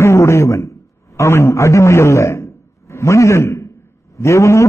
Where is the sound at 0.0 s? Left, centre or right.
Left.